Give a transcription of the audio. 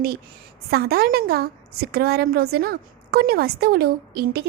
సాధారణంగా శుక్రవారం రోజున కొన్ని వస్తువులు ఇంటికి